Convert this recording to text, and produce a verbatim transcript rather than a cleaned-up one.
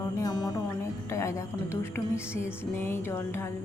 আমারও অনেকটাই, দেখো দুষ্টুমির শেষ নেই, জল ঢালবে।